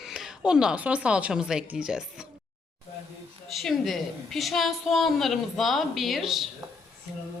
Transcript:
Ondan sonra salçamızı ekleyeceğiz. Şimdi pişen soğanlarımıza bir